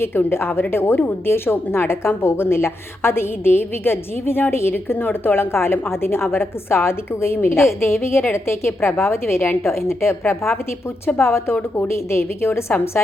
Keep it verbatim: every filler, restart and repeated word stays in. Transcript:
ഉണ്ട്. അവരുടെ ഒരു ഉദ്ദേശവും നടക്കാൻ പോകുന്നില്ല. അത് ഈ ദേവിക ജീവനോടെ ഇരിക്കുന്നിടത്തോളം കാലം അതിന് അവർക്ക് സാധിക്കുകയുമില്ല. ദേവികയുടെ അടുത്തേക്ക് പ്രഭാവതി വരാൻ കേട്ടോ. എന്നിട്ട് പ്രഭാവതി പുച്ഛഭാവത്തോടു കൂടി ദേവികയോട് സംസാരിക്കും.